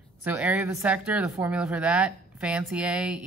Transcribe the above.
So area of the sector, the formula for that, fancy A.